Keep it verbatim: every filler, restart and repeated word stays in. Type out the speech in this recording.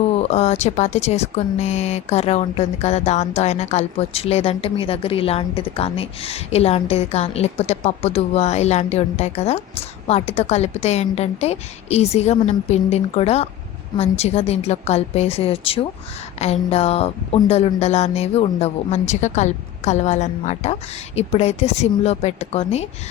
చపాతీ చేసుకునే కర్ర ఉంటుంది కదా, దాంతో అయినా కలపవచ్చు. లేదంటే మీ దగ్గర ఇలాంటిది కానీ ఇలాంటిది కానీ లేకపోతే పప్పు దువ్వ ఇలాంటివి ఉంటాయి కదా, వాటితో కలిపితే ఏంటంటే ఈజీగా మనం పిండిని కూడా మంచిగా దీంట్లో కలిపేసేయచ్చు. అండ్ ఉండలు ఉండలు అనేవి ఉండవు, మంచిగా కల్ కలవాలన్నమాట. ఇప్పుడైతే సిమ్లో పెట్టుకొని.